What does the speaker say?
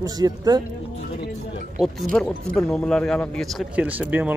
67 31 31 nomerlariga aloqaga chiqib kelishib bemalol.